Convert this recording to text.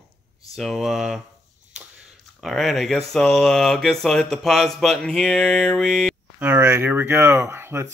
So, all right, I guess I'll hit the pause button here. All right, here we go. Let's